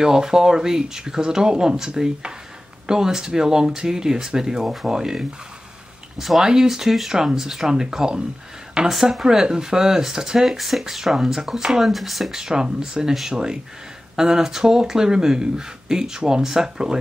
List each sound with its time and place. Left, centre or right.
0.0 s speech: centre
12.4 s speech: centre